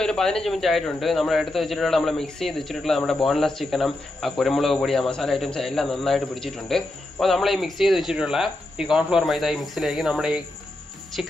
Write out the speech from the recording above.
ഒരു 15 മിനിറ്റ് ആയിട്ടുണ്ട്. നമ്മൾ എടുത്ത് വെച്ചിട്ടുള്ള, നമ്മൾ മിക്സ് ചെയ്ത് വെച്ചിട്ടുള്ള നമ്മുടെ ബോൺലെസ് ചിക്കനും ആ കുരുമുളക് പൊടി, ആ മസാല ഐറ്റംസ് എല്ലാം നന്നായിട്ട് പിടിച്ചിട്ടുണ്ട്. അപ്പോൾ നമ്മൾ ഈ മിക്സ് ചെയ്ത് വെച്ചിട്ടുള്ള ഈ കോൺഫ്ലവർ മൈദ ഈ മിക്സിലേക്ക് നമ്മുടെ ഈ ചിക്കൻ